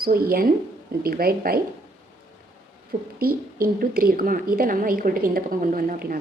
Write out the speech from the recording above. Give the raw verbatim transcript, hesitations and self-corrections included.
So n divide by fifty into three இருக்குமா? இதை நம்ம ஈக்குவல்ட்டுக்கு இந்த பக்கம் கொண்டு வந்தோம் அப்படின்னா.